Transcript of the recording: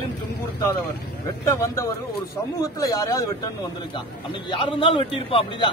துன்புறுத்தாதவர். வெட்ட வந்தவர்கள் ஒரு சமூகத்துல யாரையாவது வெட்டணும்னு வந்திருக்கான். அன்னைக்கு யார் இருந்தாலும் வெட்டியிருப்பா. அப்படிதான்.